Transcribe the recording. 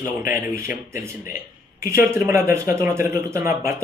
ఉంటాయనే విషయం తెలిసిందే. కిషోర్ తిరుమల దర్శకత్వంలో తెరకెక్కుతున్న భర్త.